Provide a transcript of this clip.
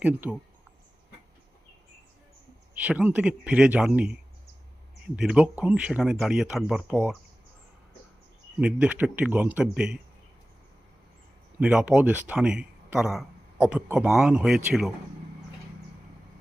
কিন্তু সেখান থেকে ফিরে যাননি। দীর্ঘক্ষণ সেখানে দাঁড়িয়ে থাকবার পর নির্দিষ্ট একটি গন্তব্যে নিরাপদ স্থানে তারা অপেক্ষমান হয়েছিল।